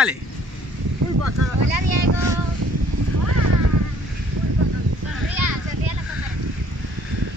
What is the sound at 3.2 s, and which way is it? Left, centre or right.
Vehicle, right.